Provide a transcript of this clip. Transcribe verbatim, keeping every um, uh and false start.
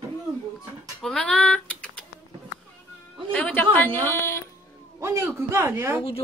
이거는 뭐지? 꼬맹아. 아이고 언니 이거 그거 아니야? 착하네. 언니 이거 그거 아니야? 요거.